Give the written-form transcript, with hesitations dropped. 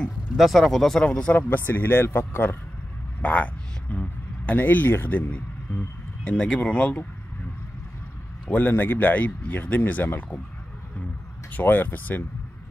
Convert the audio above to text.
ده صرف وده صرف وده صرف، بس الهلال فكر بعقل. أنا إيه اللي يخدمني؟ ان أجيب رونالدو ولا ان أجيب لعيب يخدمني زي مالكوم، صغير في السن.